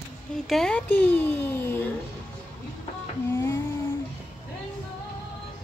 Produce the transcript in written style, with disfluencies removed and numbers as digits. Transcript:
Hey, Daddy.